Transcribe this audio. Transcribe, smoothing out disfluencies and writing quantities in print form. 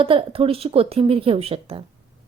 तर थोडीशी कोथिंबीर घेऊ शकता.